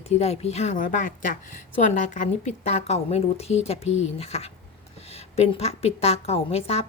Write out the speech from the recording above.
ที่ใดพี่500 บาทจ้ะส่วนรายการนี้ปิดตาเก่าไม่รู้ที่จ้ะพี่นะคะ เป็นพระปิดตาเก่าไม่ทราบ